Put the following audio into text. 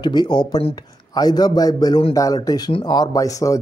To be opened either by balloon dilatation or by surgery.